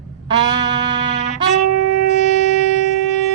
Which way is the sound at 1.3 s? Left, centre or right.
Left.